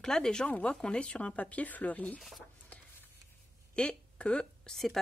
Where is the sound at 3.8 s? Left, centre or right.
Left.